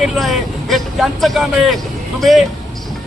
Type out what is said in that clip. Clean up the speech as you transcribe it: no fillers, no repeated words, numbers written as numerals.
केलेलं आहे, हे त्यांचं काम आहे. तुम्ही.